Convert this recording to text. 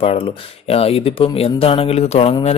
പാടുള്ളൂ. ഇതിപ്പം എന്താണെങ്കിലും ഇത് തുടങ്ങുന്നതിന്.